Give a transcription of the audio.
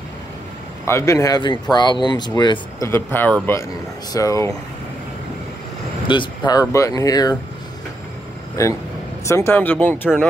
I've been having problems with the power button. So this power button here, and sometimes it won't turn